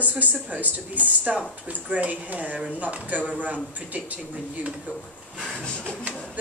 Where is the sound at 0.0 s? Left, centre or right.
Right.